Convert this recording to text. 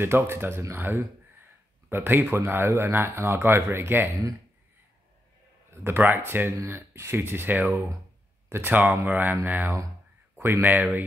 The doctor doesn't know, but people know, and I'll go over it again. The Bracton, Shooters Hill, the Tarn where I am now, Queen Mary,